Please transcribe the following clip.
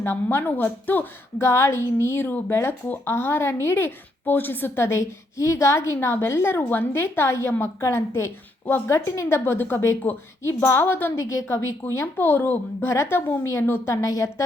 ನಮ್ಮನ್ನು ಹೊತ್ತು ಗಾಳಿ, ನೀರು, ಬೆಳಕು, ಆಹಾರ ನೀಡಿ ಪೋಷಿಸುತ್ತದೆ. ಹೀಗಾಗಿ ನಾವೆಲ್ಲರೂ ಒಂದೇ ತಾಯಿಯ ಮಕ್ಕಳಂತೆ ಒಗ್ಗಟ್ಟಿನಿಂದ ಬದುಕಬೇಕು. ಈ ಭಾವದೊಂದಿಗೆ ಕವಿ ಕುವೆಂಪು ಅವರು ಭರತ ಭೂಮಿಯನ್ನು ತನ್ನ ಹೆತ್ತ.